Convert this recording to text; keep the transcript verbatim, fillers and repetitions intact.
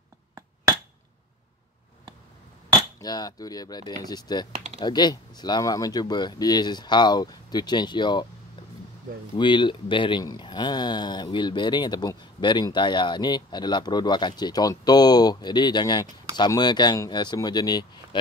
Ya, tu dia brother and sister. Okay, selamat mencuba. This is how to change your wheel bearing. Ha, wheel bearing ataupun bearing tayar. Ni adalah Perodua Kancil. Contoh. Jadi jangan samakan uh, semua jenis.